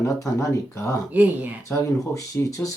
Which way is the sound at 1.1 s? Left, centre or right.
Right.